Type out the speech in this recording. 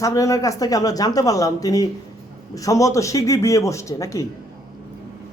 সাবরিনার কাছ থেকে আমরা জানতে পারলাম তিনি সম্ভবত শীঘ্রই বিয়ে বসছে নাকি?